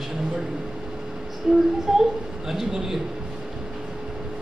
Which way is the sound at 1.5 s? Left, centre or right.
Centre.